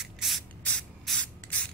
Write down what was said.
(no speech)